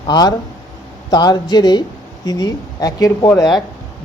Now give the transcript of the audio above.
আর তার জেরেই তিনি একের পর এক।